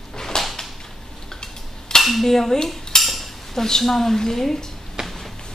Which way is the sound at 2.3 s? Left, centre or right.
Centre.